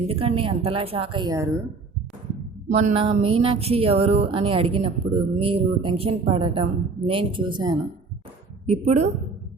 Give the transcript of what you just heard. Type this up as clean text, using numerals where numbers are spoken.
ఎందుకండి అంతలా షాక్ అయ్యారు? మొన్న మీనాక్షి ఎవరు అని అడిగినప్పుడు మీరు టెన్షన్ పడటం నేను చూశాను. ఇప్పుడు?